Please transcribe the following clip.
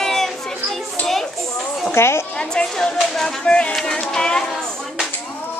56. Okay. That's our total number and our packs.